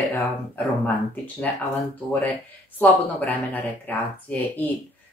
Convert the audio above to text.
Romantične avanture, slobodnog vremena, rekreacije i